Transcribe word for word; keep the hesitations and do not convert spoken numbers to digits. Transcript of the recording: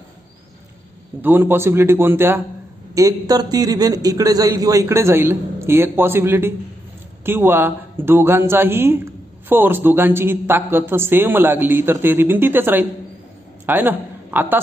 दोन पॉसिबिलिटी कोणत्या? एक तर ती रिबीन इकडे जाईल किंवा इकडे जाईल, ही एक पॉसिबिलिटी, किंवा दोघांचाही फोर्स, दोघांचीही ताकद सेम लागली तर ते रिबीन तिथेच राहील, आहे ना? आता.